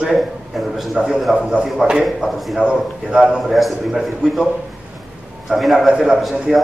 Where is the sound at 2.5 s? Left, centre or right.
Centre.